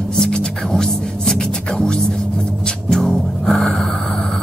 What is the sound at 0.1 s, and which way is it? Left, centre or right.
Music, centre.